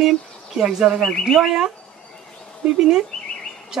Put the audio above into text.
که یک ذره بیایه. می‌بینید.